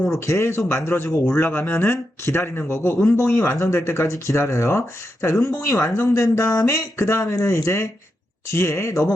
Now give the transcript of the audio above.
계속 만들어지고 올라가면은 기다리는 거고, 음봉이 완성될 때까지 기다려요. 자, 음봉이 완성된 다음에 그 다음에는 이제 뒤에.